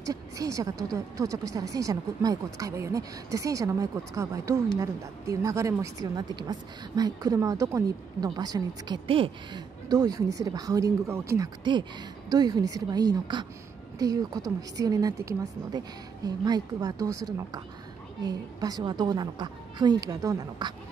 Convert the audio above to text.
じゃあ戦車が到着したら戦車のマイクを使えばいいよね。じゃあ戦車のマイクを使う場合どういうふうになるんだっていう流れも必要になってきます。車はどこの場所につけて、どういうふうにすればハウリングが起きなくて、どういうふうにすればいいのかっていうことも必要になってきますので、マイクはどうするのか、場所はどうなのか、雰囲気はどうなのか。